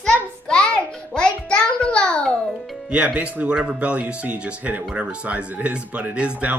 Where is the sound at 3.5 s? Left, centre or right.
Centre.